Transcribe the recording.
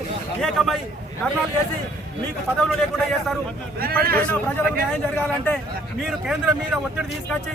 ఏకమై ధర్నాలు చేసి మీకు పదవులు లేకుండా చేస్తారు. ఇప్పటికైనా ప్రజలకు న్యాయం జరగాలంటే మీరు కేంద్రం మీద ఒత్తిడి తీసుకొచ్చి.